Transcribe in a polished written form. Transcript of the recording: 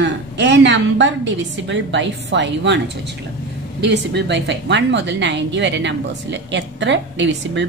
A number divisible by 5 ആണ് ചോദിച്ചിട്ടുള്ളത്. Divisible by 5, 1 മുതൽ 90 വരെ നമ്പേഴ്സിൽ എത്ര ഡിവിസിബിൾ